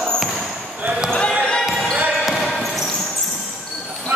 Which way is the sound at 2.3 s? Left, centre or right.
Centre.